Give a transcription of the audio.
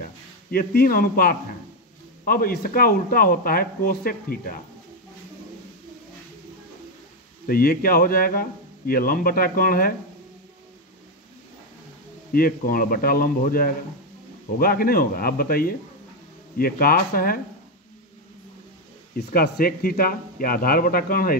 ये तीन अनुपात हैं। अब इसका उल्टा होता है कोसेक थीटा, तो ये क्या हो जाएगा, ये लंब बटा कर्ण है, ये कर्ण बटा लंब हो जाएगा। होगा कि नहीं होगा आप बताइए। ये कास है, इसका सेक थीटा, ये आधार बटा कर्ण है।